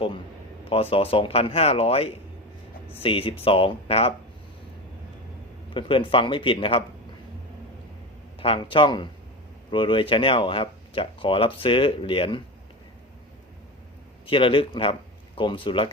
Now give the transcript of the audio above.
ม พศ 2542 นะครับ เพื่อนๆฟังไม่ผิดนะครับ ทางช่อง รวยรวย Channel ครับ จะขอรับซื้อเหรียญ ที่ระลึกนะครับกรมศุล